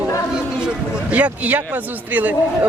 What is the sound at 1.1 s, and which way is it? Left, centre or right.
Speech, centre.